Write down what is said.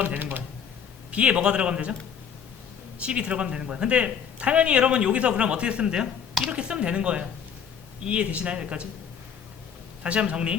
되는 거예요. B에 뭐가 들어가면 되죠? 10이 들어가면 되는 거예요. 근데 당연히 여러분 여기서 그럼 어떻게 쓰면 돼요? 이렇게 쓰면 되는 거예요. 이해되시나요? 여기까지? 다시 한번 정리.